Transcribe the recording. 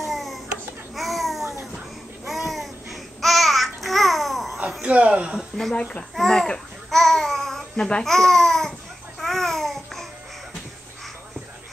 Nabakra, nabakra. Nabakra.